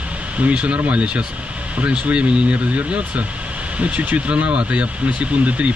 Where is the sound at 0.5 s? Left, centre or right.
Right.